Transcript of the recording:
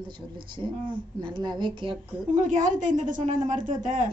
சொல்லுச்சு. நல்லாவே கேட்கு. உங்களுக்கு யாரு தெரிந்ததை சொன்ன அந்த மருத்துவத்தை?